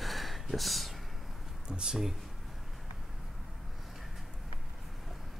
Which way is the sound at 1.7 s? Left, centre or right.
Centre.